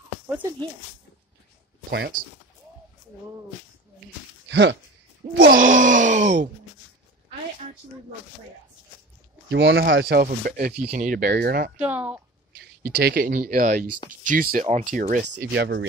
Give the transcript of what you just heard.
What's in here? Plants. Whoa. Huh. Whoa! I actually love plants. You want to know how to tell if you can eat a berry or not? Don't. You take it and you juice it onto your wrist if you have a reaction.